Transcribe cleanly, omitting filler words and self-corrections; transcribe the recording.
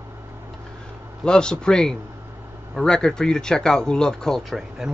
Love Supreme, a record for you to check out who love Coltrane. And